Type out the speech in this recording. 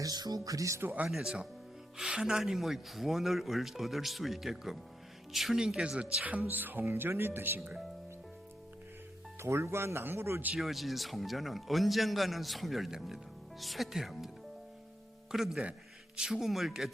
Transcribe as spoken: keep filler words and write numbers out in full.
예수 그리스도 안에서 하나님의 구원을 얻을 수 있게끔 주님께서 참 성전이 되신 거예요. 돌과 나무로 지어진 성전은 언젠가는 소멸됩니다. 쇠퇴합니다. 그런데 죽음을 깨